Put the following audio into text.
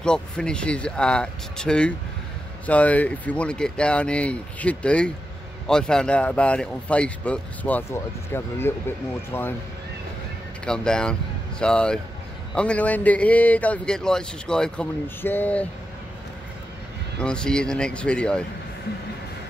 Clock finishes at 2, so if you want to get down here, you should do. I found out about it on Facebook, that's why I thought I'd just have a little bit more time to come down. So I'm going to end it here. Don't forget to like, subscribe, comment and share. And I'll see you in the next video.